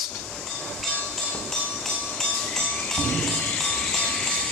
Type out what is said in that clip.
(no speech)